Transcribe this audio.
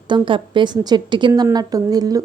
మొత్తం కప్పేసి చెట్టు కింద ఉన్నట్టుంది ఇల్లు.